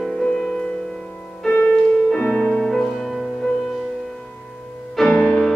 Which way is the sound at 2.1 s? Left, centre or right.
Centre.